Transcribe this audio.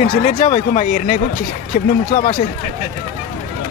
Late जाबाय खोमा, एरनायखौ खेबनो मोनस्लाबासै।